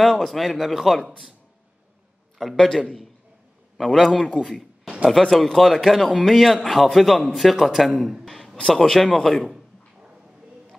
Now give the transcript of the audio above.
وإسماعيل بن أبي خالد البجلي مولاهم الكوفي. الفسوي قال كان أميا حافظا ثقة، وثقه شيم وغيره.